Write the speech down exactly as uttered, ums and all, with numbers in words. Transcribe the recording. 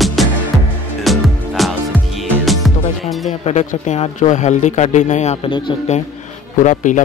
Two thousand years. तो guys finally यहाँ पे देख सकते हैं आज जो हल्दी का दिन है, यहाँ पे देख सकते हैं पूरा पीला।